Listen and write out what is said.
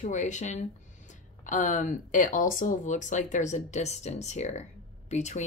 Situation. It also looks like there's a distance here between.